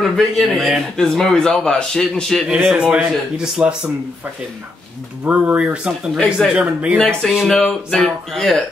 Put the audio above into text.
The beginning, Man. This movie's all about shit and shit and some more shit. You just left some fucking brewery or something, drinking some German beer. Next thing you know, yeah.